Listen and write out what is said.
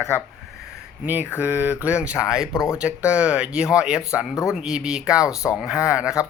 นะครับ นี่คือเครื่องฉายโปรเจคเตอร์ยี่ห้อ Epson รุ่น EB 925นะครับ